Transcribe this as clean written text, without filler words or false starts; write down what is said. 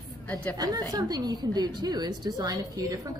A different And that's thing. something you can do too, is design a few different